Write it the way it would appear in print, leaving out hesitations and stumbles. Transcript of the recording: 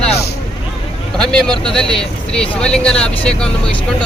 ಬ್ರಾಹ್ಮಿ ಮುಹೂರ್ತದಲ್ಲಿ ಶ್ರೀ ಶಿವಲಿಂಗನ ಅಭಿಷೇಕವನ್ನು ಮುಗಿಸಿಕೊಂಡು.